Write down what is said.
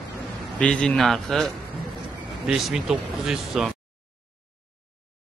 Benzin narxi 5900 so'm.